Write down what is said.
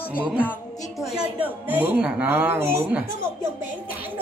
Con bướm nè. Chiếc thuyền. Bướm nè, đó, con bướm nè. Có một vùng biển cản.